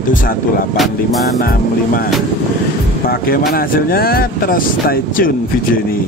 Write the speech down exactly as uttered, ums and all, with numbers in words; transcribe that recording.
Itu satu delapan lima enam lima. Bagaimana hasilnya? Terus stay tune video ini.